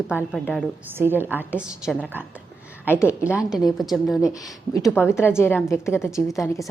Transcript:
పాల్పడ్డాడు serial artist Chandrakant. అయితే ఇలాంటి నేపథ్యంలోనే ఇటు పవిత్ర జయరాం వ్యక్తిగత జీవితానికి